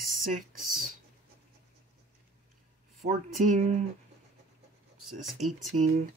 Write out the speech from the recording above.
6, 14, says 18.